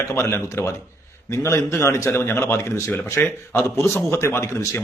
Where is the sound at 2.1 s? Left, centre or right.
Left.